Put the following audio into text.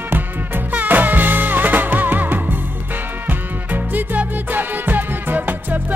(no speech)